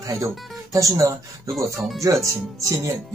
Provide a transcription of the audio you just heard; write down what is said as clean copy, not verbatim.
态度。但是呢，如果从热情、信念。